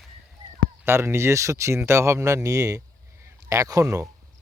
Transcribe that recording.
তার নিজস্ব চিন্তাভাবনা নিয়ে এখনও।